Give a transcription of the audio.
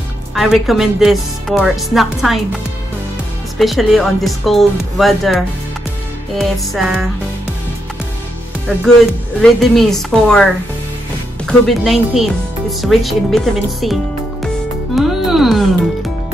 I recommend this for snack time, especially on this cold weather. It's a good ready meals for COVID-19. It's rich in vitamin C.